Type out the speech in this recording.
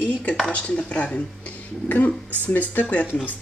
И какво ще направим? Към сместа, която ни